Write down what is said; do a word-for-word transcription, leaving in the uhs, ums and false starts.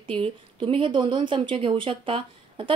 तीळ, तुम्ही हे दोन दोन चमचे घेऊ शकता. आता.